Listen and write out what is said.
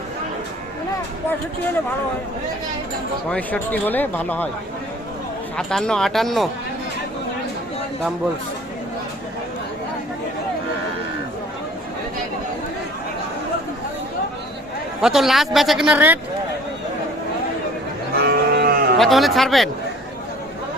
65 হলে ভালো হয়। 65 হলে ভালো হয়। 57 58 দাম বলছে। কত লাস্ট বেচা কেনার রেট? কত হলে ছাড়বেন?